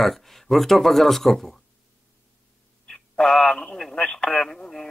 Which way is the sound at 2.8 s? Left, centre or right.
Centre.